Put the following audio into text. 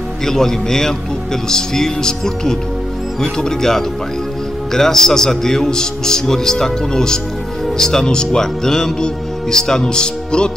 Pelo alimento, pelos filhos, por tudo. Muito obrigado, Pai. Graças a Deus, o Senhor está conosco, está nos guardando, está nos protegendo.